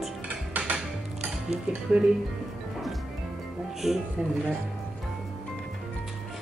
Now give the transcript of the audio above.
Make it pretty. Like this and that.